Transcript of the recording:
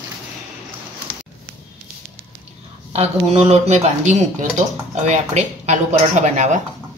આ ઘઉંનો લોટ મેં બાંધી મૂક્યો હતો. હવે આપણે આલુ પરોઠા બનાવવા.